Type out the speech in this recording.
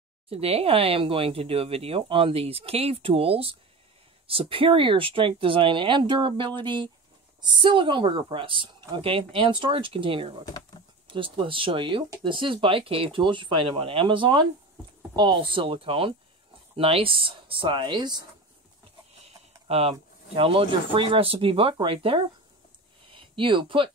Today I am going to do a video on these Cavetools Superior Strength Design and Durability Silicone Burger Press, okay, and storage container. Just let's show you. This is by Cavetools. You find them on Amazon. All silicone. Nice size. Download your free recipe book right there. You put